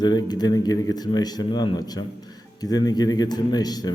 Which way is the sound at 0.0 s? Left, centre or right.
Centre.